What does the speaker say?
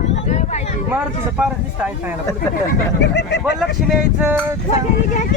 मारुतीचं पारच दिसतं ऐकायला. बोल लक्ष्मी यायचं.